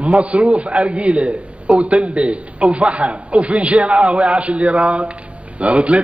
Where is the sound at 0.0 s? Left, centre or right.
Right.